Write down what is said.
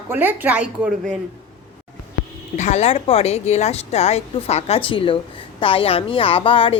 সকলে ট্রাই করবেন। ঢালার পরে গেলাসটা একটু ফাঁকা ছিল, তাই আমি আবার।